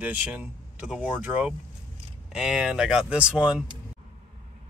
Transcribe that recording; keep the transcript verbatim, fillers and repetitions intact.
Addition to the wardrobe. And I got this one.